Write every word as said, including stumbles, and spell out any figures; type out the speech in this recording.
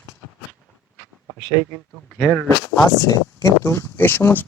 পাশেই কিন্তু ঘের আছে, কিন্তু এই সমস্ত।